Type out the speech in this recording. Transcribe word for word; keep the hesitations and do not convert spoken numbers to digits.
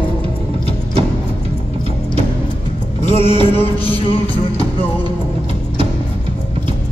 The little children know.